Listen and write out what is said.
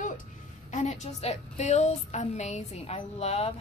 And it feels amazing. I love